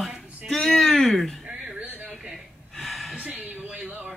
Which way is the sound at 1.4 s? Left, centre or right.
Centre.